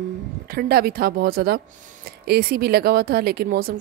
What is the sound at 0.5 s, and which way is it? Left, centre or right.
A woman's voice, right.